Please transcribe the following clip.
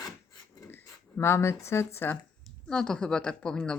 Mamy CC. No to chyba tak powinno.